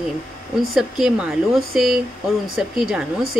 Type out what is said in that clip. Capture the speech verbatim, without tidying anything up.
उन सब के मालों से और उन सब की जानों से।